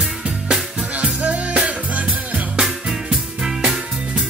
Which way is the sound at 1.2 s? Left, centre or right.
Right.